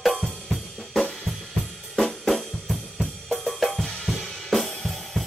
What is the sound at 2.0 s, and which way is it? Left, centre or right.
Drum kit, centre.